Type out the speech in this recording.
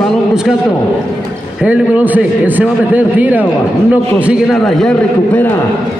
Balón buscando el número 11 que se va a meter, tira, no consigue nada, ya recupera.